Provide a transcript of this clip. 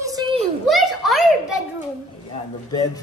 Where's our bedroom? Ayan, the bedroom.